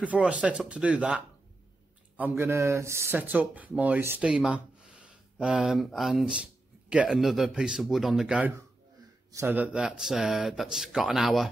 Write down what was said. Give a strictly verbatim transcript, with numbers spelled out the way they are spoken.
Before I set up to do that, I'm gonna set up my steamer um, and get another piece of wood on the go, so that that's, uh, that's got an hour.